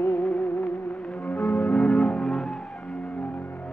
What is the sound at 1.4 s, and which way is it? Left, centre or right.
Music, left.